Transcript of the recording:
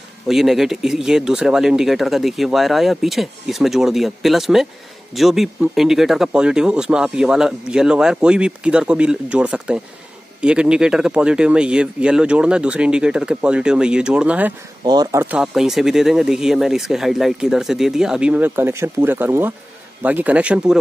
और ये नेगेटिव, ये दूसरे वाले इंडिकेटर का देखिए वायर आया पीछे, इसमें जोड़ दिया। प्लस में जो भी इंडिकेटर का पॉजिटिव हो उसमें आप ये वाला येलो वायर कोई भी किधर को भी जोड़ सकते हैं। एक इंडिकेटर के पॉजिटिव में ये येलो जोड़ना है, दूसरे इंडिकेटर के पॉजिटिव में ये जोड़ना है, और अर्थ आप कहीं से भी दे देंगे। देखिए मैंने इसके हेडलाइट की इधर से दे दिया। अभी मैं कनेक्शन पूरे करूँगा, बाकी कनेक्शन पूरे।